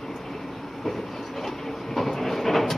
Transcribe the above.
(no speech)